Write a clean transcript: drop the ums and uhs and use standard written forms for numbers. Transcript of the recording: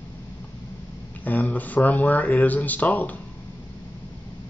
And the firmware is installed.